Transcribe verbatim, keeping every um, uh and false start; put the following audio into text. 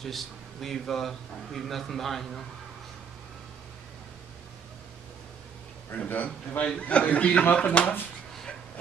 Just leave uh, leave nothing behind, you know. Are you done? Have I, have I beat him up enough?